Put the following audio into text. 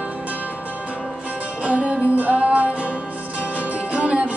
What have you lost that you'll never